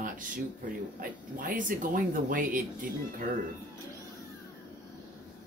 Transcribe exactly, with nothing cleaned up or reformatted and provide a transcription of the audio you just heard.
Not shoot pretty. I, why is it going the way it didn't curve?